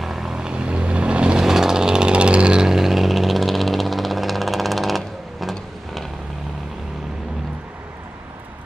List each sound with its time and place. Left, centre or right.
0.0 s vehicle: centre
1.4 s vehicle: centre